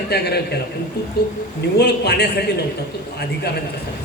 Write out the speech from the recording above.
सत्याग्रह केला, परंतु तो निव्वळ पाण्यासाठी नव्हता, तो अधिकारांच्यासाठी.